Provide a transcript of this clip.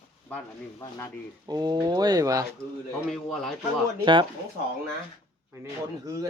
บ้านอันนี้บ้านนาดี โอ้ยว่ะ คือเลย เขามีวัวหลายตัว ถ้างวดนี้ ครับ ออก22นะ ไม่แน่ คนฮือ